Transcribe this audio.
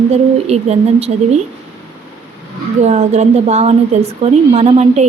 అందరూ ఈ గ్రంథం చదివి గ్రంథ భావాన్ని తెలుసుకొని మనమంటే.